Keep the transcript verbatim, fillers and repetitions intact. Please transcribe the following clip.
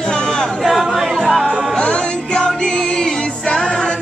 Damailah engkau di sana.